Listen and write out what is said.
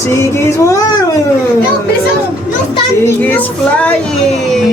Sigi's No, no standing. Sigi's flying.